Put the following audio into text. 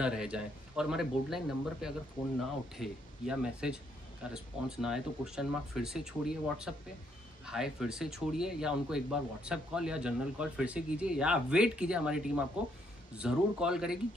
ना रह जाएं। और हमारे बोर्डलाइन नंबर पे अगर फ़ोन ना उठे या मैसेज का रिस्पॉन्स ना आए तो क्वेश्चन मार्क फिर से छोड़िए व्हाट्सएप पे, हाई फिर से छोड़िए, या उनको एक बार व्हाट्सएप कॉल या जनरल कॉल फिर से कीजिए, या वेट कीजिए, हमारी टीम आपको ज़रूर कॉल करेगी।